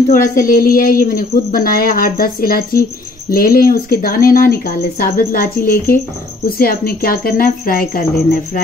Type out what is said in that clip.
थोड़ा सा ले लिया है, ये मैंने खुद बनाया। 8-10 इलायची ले लें, उसके दाने ना निकालें, साबुत इलायची लेके उसे आपने क्या करना है, फ्राई कर लेना है। फ्राई।